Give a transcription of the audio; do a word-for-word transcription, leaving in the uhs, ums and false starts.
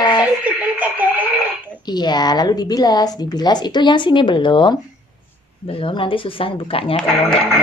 Iya, lalu dibilas, dibilas itu yang sini belum. Belum, nanti susah bukanya kalau nggak.